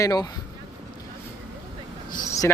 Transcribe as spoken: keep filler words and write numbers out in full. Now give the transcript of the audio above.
No?